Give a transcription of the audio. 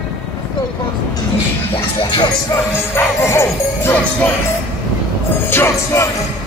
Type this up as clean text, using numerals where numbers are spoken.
Drugs, money, alcohol, drugs, money, drugs, money.